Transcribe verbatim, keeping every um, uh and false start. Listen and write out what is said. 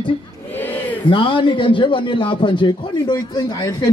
Nani ke njengoba nilapha nje, khona into oyicingayo.